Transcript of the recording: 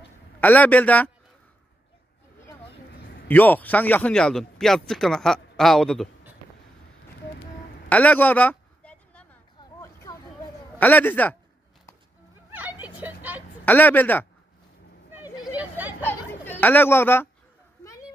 Əllər beldə. Yox, sən yaxın gəldin. Bir azcıq qana. Hə, o da dur. Əllər qulaqda. Əllər dizdə. Əllər beldə. Əllər qulaqda.